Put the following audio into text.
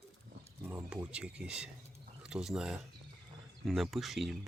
Мабуть, якийсь. Хто знає, напишіть.